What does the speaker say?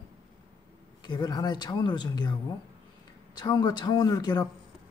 개별 하나의 차원으로 전개하고 차원과 차원을 결합.